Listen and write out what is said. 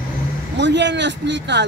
Muy bien explicado.